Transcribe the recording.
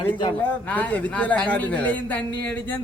பெரிய வித்தையெல்லாம் காட்டினேன். தண்ணிக்குள்ளேயும் தண்ணி அடிச்சேன்.